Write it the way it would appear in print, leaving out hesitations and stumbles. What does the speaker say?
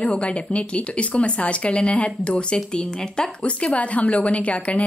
होगा डेफिनेटली। तो इसको मसाज कर लेना है 2 से 3 मिनट तक। उसके बाद हम लोगों ने क्या करना है,